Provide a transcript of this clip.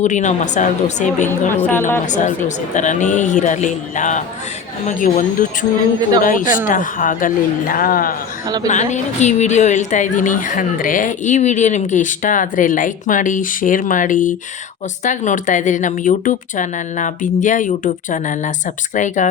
ಊರಿನ ಮಸಾಲೆ ದೋಸೆ ಬೆಂಗಳೂರಿನ ಮಸಾಲೆ ದೋಸೆ ಥರನೇ ಇರಲಿಲ್ಲ. ನಮಗೆ ಒಂದು ಚೂರು ಕೂಡ ಇಷ್ಟ ಆಗಲಿಲ್ಲ. ನಾನೇನಕ್ಕೆ ಈ ವಿಡಿಯೋ ಹೇಳ್ತಾ ಇದ್ದೀನಿ ಅಂದರೆ, ಈ ವಿಡಿಯೋ ನಿಮಗೆ ಇಷ್ಟ ಆದರೆ ಲೈಕ್ ಮಾಡಿ, ಶೇರ್ ಮಾಡಿ. ಹೊಸ್ದಾಗಿ ನೋಡ್ತಾ ಇದ್ದೀರಿ ನಮ್ಮ ಯೂಟ್ಯೂಬ್ ಚಾನಲ್ನ, ಬಿಂದ್ಯಾ ಯೂಟ್ಯೂಬ್ ಚಾನಲ್ನ ಸಬ್ಸ್ಕ್ರೈಬ್.